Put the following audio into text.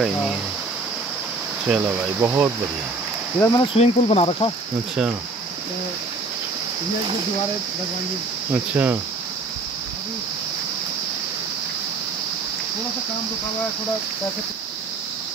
नहीं है। चलो भाई बहुत बढ़िया। इधर मैंने स्विमिंग पूल बना रखा। अच्छा। तो ये दीवारें लगवाई है। अच्छा। अभी थोड़ा सा काम रुका हुआ है, थोड़ा पैसे।